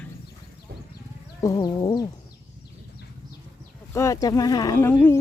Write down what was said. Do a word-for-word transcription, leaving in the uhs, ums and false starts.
โอ้โห ก็จะมาหาน้องมี